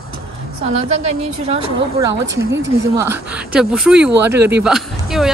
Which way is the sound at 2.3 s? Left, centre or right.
Right.